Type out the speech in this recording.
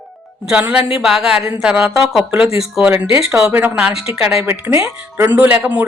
జొన్నలన్నీ బాగా ఆరిన తర్వాత ఒక కప్పులో తీసుకోవాలండి. స్టవ్ పైన ఒక నాన్ స్టిక్ కడాయి పెట్టుకుని 2 లేక 3